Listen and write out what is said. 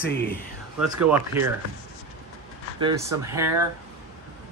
See, let's go up here. There's some hair.